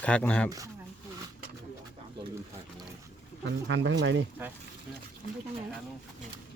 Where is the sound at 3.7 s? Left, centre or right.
Right.